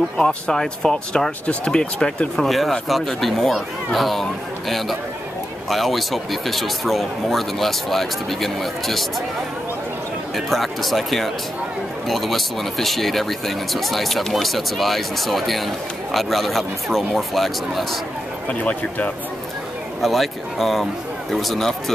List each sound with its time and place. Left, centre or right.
0.2 s speech: centre
2.3 s speech: centre
10.3 s speech: centre
18.5 s speech: left
20.0 s speech: centre